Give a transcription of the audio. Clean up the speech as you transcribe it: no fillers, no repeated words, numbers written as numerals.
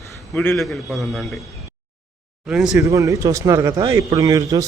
వీడియోలోకి వెళ్ళిపోదాం రండి ఫ్రెండ్స్. ఇదిగోండి చూస్తున్నారు కదా, ఇప్పుడు మీరు.